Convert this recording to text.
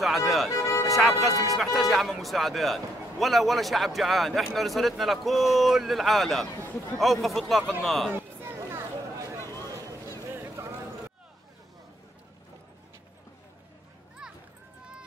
مساعدات، شعب غزة مش محتاج يا عم مساعدات، ولا شعب جعان. إحنا رسالتنا لكل العالم، اوقفوا إطلاق النار.